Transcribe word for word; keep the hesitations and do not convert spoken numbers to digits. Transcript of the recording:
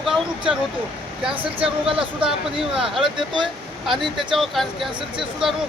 रोगावर उपचार होतो. कॅन्सरच्या रोगाला सुद्धा आपण ही हळद देतोय आणि त्याच्यावर कॅन्सरचे सुद्धा रोग.